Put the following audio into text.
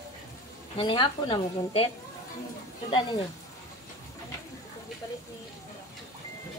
Nanihapon na mo kuntet. Sudan ninyo.